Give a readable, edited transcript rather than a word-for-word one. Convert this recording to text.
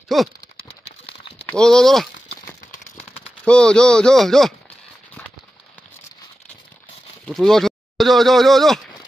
走，走走走了，走走走走，我出去，走走走走走。